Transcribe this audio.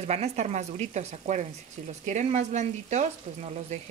Van a estar más duritos, acuérdense. Si los quieren más blanditos, pues no los dejen.